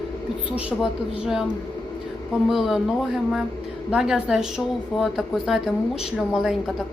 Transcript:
Підсушувати вже помили ноги ми. Даня знайшов таку, знаєте, мушлю, маленька.